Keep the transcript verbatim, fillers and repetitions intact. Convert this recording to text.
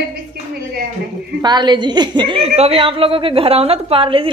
Biscuit मिल गए हमें। पार्ले जी। कभी आप लोगों के घर आओ ना तो पार्ले जी।